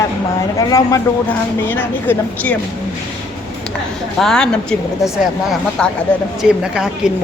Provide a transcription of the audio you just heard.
มายนะคะ เรามาดูทางนี้นะ นี่คือน้ำจิ้ม ป้าด น้ำจิ้มก็เป็นตาแซ่บนะคะ มาตักเอาเด้อน้ำจิ้มนะคะ กิน